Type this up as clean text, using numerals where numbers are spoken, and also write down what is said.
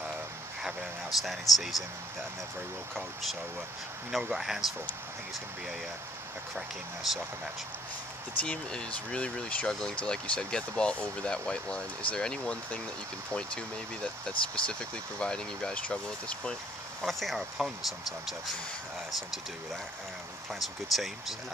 Having an outstanding season, and they're very well coached. So we know we've got our hands full. I think it's going to be a cracking soccer match. The team is really, really struggling to, like you said, get the ball over that white line. Is there any one thing that you can point to maybe that's specifically providing you guys trouble at this point? Well, I think our opponents sometimes have something to do with that. We're playing some good teams.